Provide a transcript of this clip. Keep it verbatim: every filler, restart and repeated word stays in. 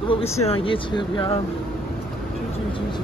What we see on YouTube, y'all.